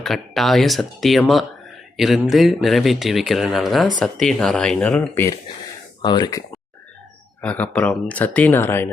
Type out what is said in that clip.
கட்டாய சத்தியமாக இருந்து நிறைவேற்றி வைக்கிறதுனால தான் சத்தியநாராயணர்னு பேர் அவருக்கு. அதுக்கப்புறம் சத்தியநாராயணர்.